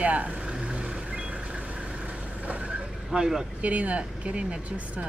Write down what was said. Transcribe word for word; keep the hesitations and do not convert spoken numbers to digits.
Yeah. Hyrax. Getting the getting the just a.